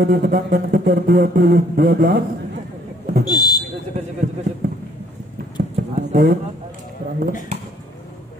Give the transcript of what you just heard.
Sedang dengan skor 20-12. Poin terakhir.